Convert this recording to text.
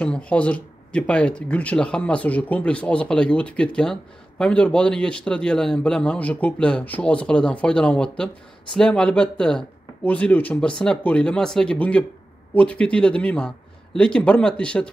Hozirgi payt gulchilar hammasi уже kompleks oziqalarga o'tib ketgan. Pomidor, bodring yetishtiradiganlarni ham bilaman, уже ko'plar shu oziqalardan foydalanyapti. Sizlar ham albatta o'zinglar uchun bir sinab ko'ringlar. Men sizlarga bunga o'tib ketinglar demayman, lekin bir marta ishlatib.